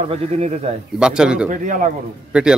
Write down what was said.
যদি নিতে চায়। বাচ্চা নিতে। পেটিয়ালা গরু। পেটিয়ালা।